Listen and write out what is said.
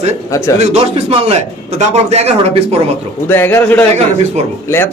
আচ্ছা। যদি 10 পিস মাল নেয় তো দাম পড়বে 11টা পিস পড়বে মাত্র। উদয় 1100 টাকা। 11 পিস পড়বো।